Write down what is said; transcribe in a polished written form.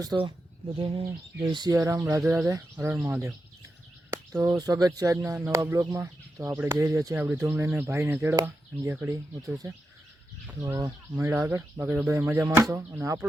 દોસ્તો, બધાને જય સિયારામ, રાધે રાધે, હર હર મહાદેવ. તો સ્વાગત છે આજના નવા બ્લોગમાં. તો આપણે જઈ રહ્યા છીએ આપણી ધૂમ લઈને ભાઈને તેડવા, અંજિયાખડી ઉતરું છે. તો મળ્યા આગળ. બાકી તો બધા મજામાં છો અને આપણો.